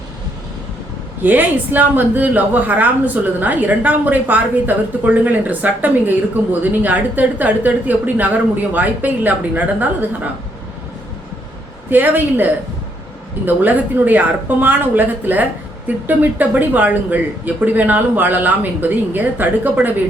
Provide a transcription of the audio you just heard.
ஏன் இஸ்லாம் வந்து லவ் ஹராம்னு சொல்லுதுன்னா, இரண்டாம் முறை பார்வையை தவிர்த்து கொள்ளுங்கள் என்ற சட்டம் இங்க இருக்கும்போது நீங்க அடுத்தடுத்து அடுத்தடுத்து எப்படி நகர முடியும்? வாய்ப்பே இல்லை. அப்படி நடந்தால் அது ஹராம், தேவையில்லை. இந்த உலகத்தினுடைய அற்பமான உலகத்துல திட்டமிட்டபடி வாழுங்கள், எப்படி வேணாலும் வாழலாம் என்பது இங்கே தடுக்கப்பட வேண்டும்.